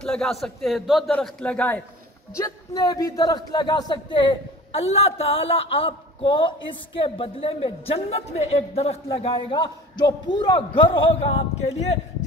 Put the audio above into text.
लगा सकते हैं, दो दरख्त लगाए, जितने भी दरख्त लगा सकते हैं, अल्लाह ताला आपको इसके बदले में जन्नत में एक दरख्त लगाएगा जो पूरा घर होगा आपके लिए।